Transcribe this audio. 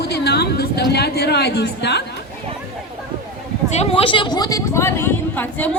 Буде нам доставляти радість, так? Це може бути тваринка, це